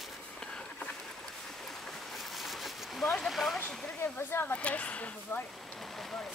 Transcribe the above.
Може да пробваш и другия възел, ама той се главоболие.